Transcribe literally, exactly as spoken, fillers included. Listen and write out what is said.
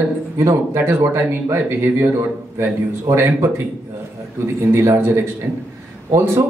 You know, that is what I mean by behavior or values or empathy uh, to the, in the larger extent. Also,